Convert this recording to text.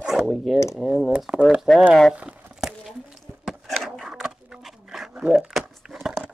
What we get in this first half. Yes.